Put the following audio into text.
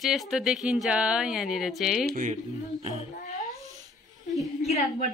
चाहिँ यस्तो देखिन्छ यहाँनिर चाहिँ।